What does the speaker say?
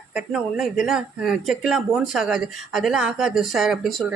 கட்டின உடனே இதெல்லாம் செக்கெலாம் போன்ஸ் ஆகாது, அதெல்லாம் ஆகாது சார் அப்படின்னு சொல்கிறாங்க.